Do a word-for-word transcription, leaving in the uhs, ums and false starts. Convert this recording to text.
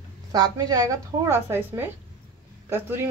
साथ में जाएगा थोड़ा सा इसमें कस्तूरी।